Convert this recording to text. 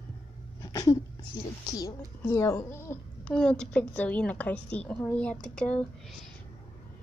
She's so cute. Zoe. We have to put Zoe in the car seat when we have to go.